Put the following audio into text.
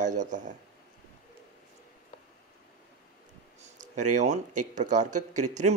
जाता है। रेयॉन एक प्रकार का कृत्रिम।